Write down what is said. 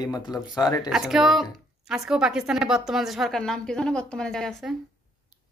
मतलब सारे स्टेशन। আজকেও পাকিস্তানের বর্তমান যে সরকার, নাম কি জানো, বর্তমানে যে আছে?